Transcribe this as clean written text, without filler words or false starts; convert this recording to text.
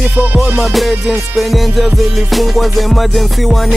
For all my brethren, penye njia zilifungwa za emergency.